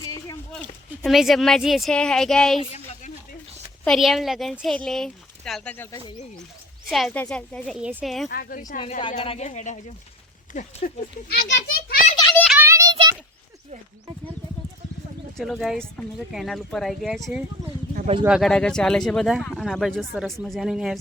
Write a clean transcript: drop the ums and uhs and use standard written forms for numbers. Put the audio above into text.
અમે જમવા જઈએ છે. હાય ગાઈસ, ફરિયામ લગન છે એટલે ચાલતા ચાલતા જઈએ. ચાલતા ચાલતા જઈએ છે. કૃષ્ણને તો આગળ આગળ હેડા હજો. આગળથી થાર ગાડી આવવાની છે. ચલો ગાઈસ, અમે તો કેનાલ ઉપર આવી ગયા છે. આ બાજુ આગળ આગળ ચાલે છે બધા અને આ બાજુ સરસ મજાની નહેર.